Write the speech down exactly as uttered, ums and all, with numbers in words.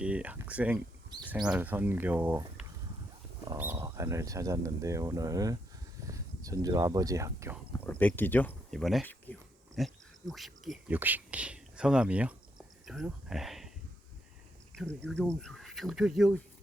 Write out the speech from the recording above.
이 학생 생활 선교 어, 관을 찾았는데 오늘 전주 아버지 학교 오늘 몇 기죠? 이번에? 육십 기요. 네? 육십 기. 육십 기. 성함이요? 저요? 네. 저는 유종수. 지금 저 여기.